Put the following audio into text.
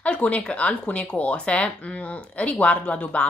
Alcune cose riguardo ad Obama.